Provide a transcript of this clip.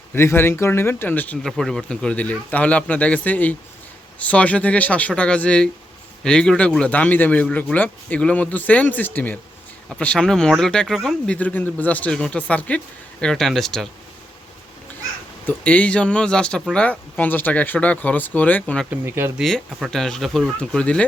Referring করে নেবেন, ট্রানজিস্টরটা পরিবর্তন করে দিলে। তাহলে আপনার দেখা গেছে এই 600 থেকে 700 টাকা যে রেগুলেটরগুলো, দামি দামি রেগুলেটরগুলো, এগুলোর মধ্যে সেম সিস্টেমের, আপনার সামনে মডেলটা একরকম, ভিতরে কিন্তু জাস্ট এরকম একটা সার্কিট, একটা ট্রানজিস্টার। তো এই জন্য জাস্ট আপনারা 50 টাকা 100 টাকা খরচ করে কোনো একটা মেকার দিয়ে আপনার ট্রানজিস্টারটা পরিবর্তন করে দিলে।